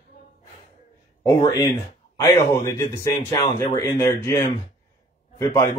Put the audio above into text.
Over in Idaho, they did the same challenge. They were in their gym, FitBody.